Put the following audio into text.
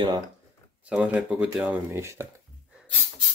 Samozřejmě pokud máme myš, tak.